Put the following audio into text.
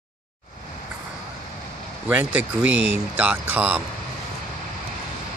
Rentagreen.com.